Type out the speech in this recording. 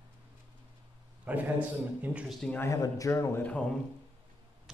I've had some interesting, I have a journal at home.